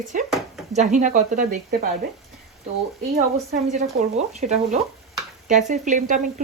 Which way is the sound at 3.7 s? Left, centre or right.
Right.